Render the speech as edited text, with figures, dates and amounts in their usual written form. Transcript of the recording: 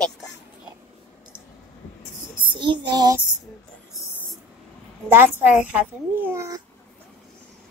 Makeup. Okay. You see this and this. And that's where I have a mirror.